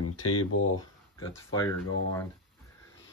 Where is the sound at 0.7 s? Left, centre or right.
Centre.